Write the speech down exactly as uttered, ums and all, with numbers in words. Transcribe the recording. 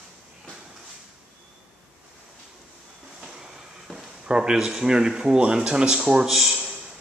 Property has a community pool and tennis courts.